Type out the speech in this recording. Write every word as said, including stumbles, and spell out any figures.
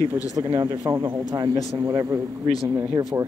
People just looking down at their phone the whole time, missing whatever reason they're here for.